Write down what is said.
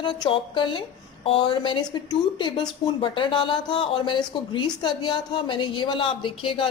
तरह चॉप कर लें। और मैंने इसमें 2 टेबलस्पून बटर डाला था और मैंने इसको ग्रीस कर दिया था। मैंने ये वाला आप देखिएगा।